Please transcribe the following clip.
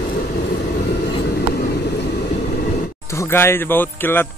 तो गाइस बहुत किल्लत।